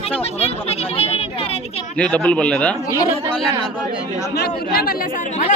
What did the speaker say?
నీకు డబ్బులు పడలేదా?